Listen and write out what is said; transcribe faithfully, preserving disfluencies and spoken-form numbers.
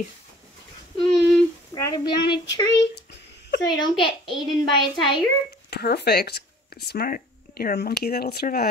Mm, rather be on a tree so I don't get eaten by a tiger. Perfect. Smart. You're a monkey that'll survive.